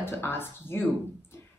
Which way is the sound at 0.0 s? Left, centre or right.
Left.